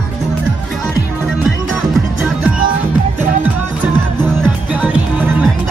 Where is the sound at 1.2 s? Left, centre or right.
Centre.